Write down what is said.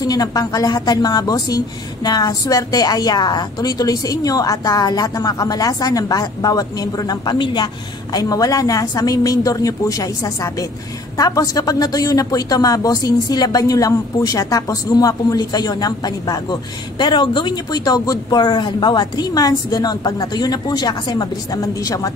Nyo ng pangkalahatan mga bossing na swerte ay tuloy-tuloy sa inyo at lahat ng mga kamalasan ng bawat miyembro ng pamilya ay mawala na, sa may main door nyo po siya isasabit. Tapos kapag natuyo na po ito mga bossing, silaban nyo lang po siya tapos gumawa po muli kayo ng panibago. Pero gawin nyo po ito good for halimbawa 3 months, ganon. Pag natuyo na po siya kasi mabilis naman din siya.